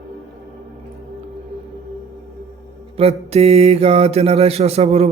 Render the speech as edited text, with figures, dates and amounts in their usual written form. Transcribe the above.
प्रत्येक आत येणाऱ्या श्वासाबरोबर.